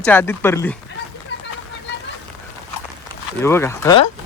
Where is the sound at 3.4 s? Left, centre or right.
Centre.